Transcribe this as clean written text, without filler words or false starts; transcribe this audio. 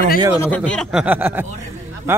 Tenemos miedo nosotros.